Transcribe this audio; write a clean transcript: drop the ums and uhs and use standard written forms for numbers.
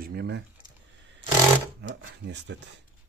Weźmiemy. No, niestety.